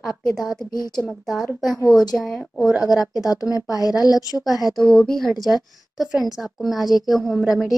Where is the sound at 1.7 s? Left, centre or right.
Left.